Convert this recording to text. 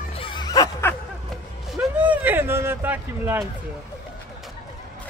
No mówię, no na takim lajcie.